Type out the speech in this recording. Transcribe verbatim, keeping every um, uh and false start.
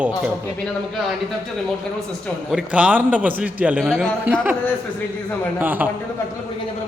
Okay, പിന്നെ നമുക്ക് anti theft remote control system ഉണ്ട്. ഒരു കാറിന്റെ ഫെസിലിറ്റി അല്ലേ നൽകുന്നത്? ഫെസിലിറ്റീസ് വേണ്ട. വണ്ടിയുടെ പെട്രോൾ കുടി കഴിഞ്ഞപ്പോൾ.